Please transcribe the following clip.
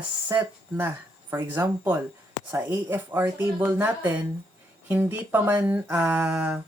Set na. For example, sa AFR table natin, hindi pa man